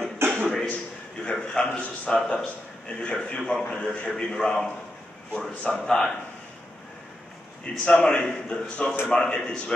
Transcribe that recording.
Space. You have hundreds of startups, and you have few companies that have been around for some time. In summary, the software market is